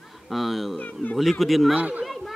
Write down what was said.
भोलिको दिनमा।